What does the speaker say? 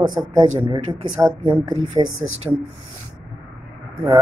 हो सकता है, जनरेटर के साथ भी हम three phase system.